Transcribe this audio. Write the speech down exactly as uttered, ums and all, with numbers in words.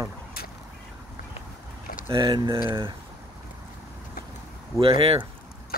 And uh, we're here.